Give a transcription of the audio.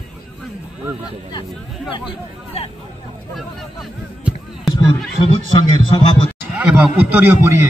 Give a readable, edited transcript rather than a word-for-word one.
সবুজ সংঘের সভাপতি এবং উত্তরীয় পরিয়ে।